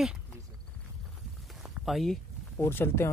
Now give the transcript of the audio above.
आइए और चलते हैं।